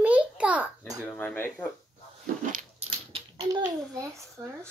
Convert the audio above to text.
Makeup. You're doing my makeup? I'm doing this first.